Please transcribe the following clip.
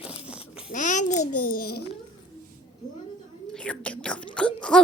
Ben de.